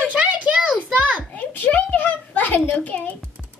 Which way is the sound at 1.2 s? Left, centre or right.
Left.